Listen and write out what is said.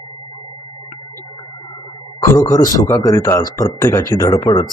खरोखर सुखाकरिताच प्रत्येकाची धडपड.